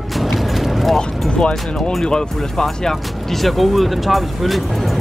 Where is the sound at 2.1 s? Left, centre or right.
Left.